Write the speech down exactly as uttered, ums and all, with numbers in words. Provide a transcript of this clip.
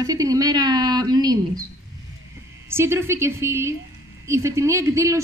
Αυτή την ημέρα μνήμης. Σύντροφοι και φίλοι, η φετινή εκδήλωση